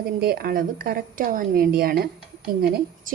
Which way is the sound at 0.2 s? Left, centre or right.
Right.